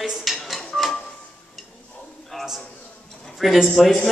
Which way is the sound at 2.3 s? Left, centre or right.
Centre.